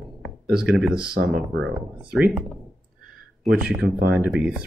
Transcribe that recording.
is going to be the sum of row 3, which you can find to be